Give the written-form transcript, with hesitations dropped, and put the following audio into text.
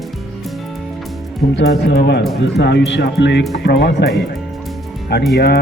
तुमचा सहवास, जसं आयुष्य आपलं एक प्रवास आहे आणि या.